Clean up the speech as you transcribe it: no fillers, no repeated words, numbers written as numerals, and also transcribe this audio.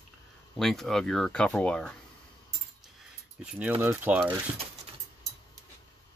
Length of your copper wire. Get your needle nose pliers.